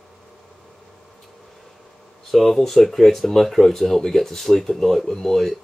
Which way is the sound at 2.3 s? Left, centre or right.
Centre.